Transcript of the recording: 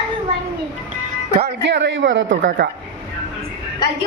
કાલ ક્યાં રવિવાર હતો કાકા? કાલ.